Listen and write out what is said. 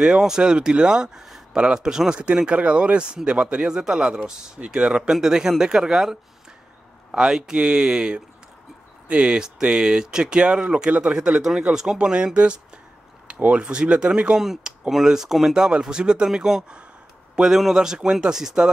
Video sea de utilidad para las personas que tienen cargadores de baterías de taladros y que de repente dejan de cargar. Hay que chequear lo que es la tarjeta electrónica, los componentes o el fusible térmico. Como les comentaba, el fusible térmico puede uno darse cuenta si está